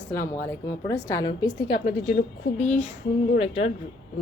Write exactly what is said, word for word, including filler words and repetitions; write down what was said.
আসসালামু আলাইকুম আপুরা, style on page থেকে আপনাদের জন্য খুবই সুন্দর একটা।